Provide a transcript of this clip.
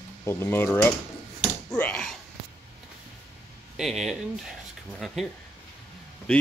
Hold the motor up. And let's come around here.